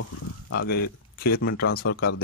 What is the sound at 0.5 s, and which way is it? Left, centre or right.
Speech, left.